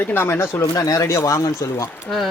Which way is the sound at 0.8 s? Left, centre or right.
Left.